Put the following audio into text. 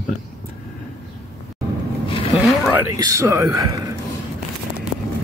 Alrighty, so.